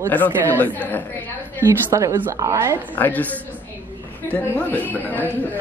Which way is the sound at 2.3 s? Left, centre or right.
Right.